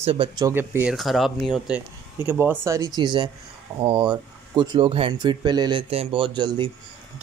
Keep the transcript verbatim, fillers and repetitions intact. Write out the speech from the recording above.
से बच्चों के पैर ख़राब नहीं होते, ठीक है, बहुत सारी चीज़ें। और कुछ लोग हैंड फीड पे ले लेते हैं बहुत जल्दी।